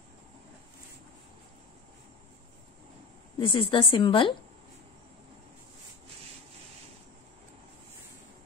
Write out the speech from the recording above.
This is the symbol.